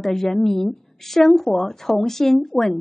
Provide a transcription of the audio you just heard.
的人民生活重新稳。